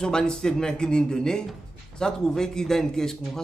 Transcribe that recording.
So bann statement ki li'nn done, sa trouve ki dan enn kes koumsa,